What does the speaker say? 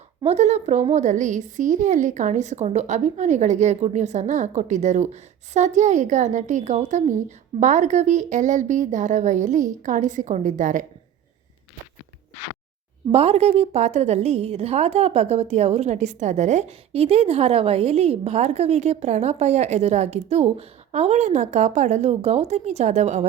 ಮೊದಲ ಪ್ರೋಮೋದಲ್ಲಿ ಸೀರೆಯಲ್ಲಿ ಕಾಣಿಸಿಕೊಂಡು ಅಭಿಮಾನಿಗಳಿಗೆ ಗುಡ್ ನ್ಯೂಸನ್ನು ಕೊಟ್ಟಿದ್ದರು. ಸದ್ಯ ಈಗ ನಟಿ ಗೌತಮಿ ಭಾರ್ಗವಿ LLB ಧಾರಾವಾಹಿಯಲ್ಲಿ ಕಾಣಿಸಿಕೊಂಡಿದ್ದಾರೆ. ಭಾರ್ಗವಿ ಪಾತ್ರದಲ್ಲಿ ರಾಧಾ ಭಗವತಿ ಅವರು ನಟಿಸ್ತಾ ಇದ್ದಾರೆ. ಇದೇ ಧಾರಾವಾಹಿಯಲ್ಲಿ ಭಾರ್ಗವಿಗೆ ಪ್ರಾಣಾಪಾಯ ಎದುರಾಗಿದ್ದು, ಅವಳನ್ನು ಕಾಪಾಡಲು ಗೌತಮಿ ಜಾಧವ್ ಅವರು.